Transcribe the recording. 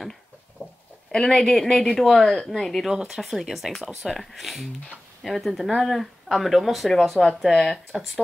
Eller nej, det är då trafiken stängs av, så är det. Jag vet inte när. Ja, men då måste det vara så att.